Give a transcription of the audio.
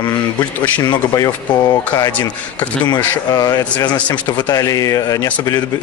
Будет очень много боев по К1. Как ты думаешь, это связано с тем, что в Италии не особо